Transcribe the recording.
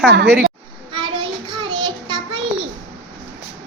छान, व्हेरी. आरोही खारे, इयत्ता पहिली.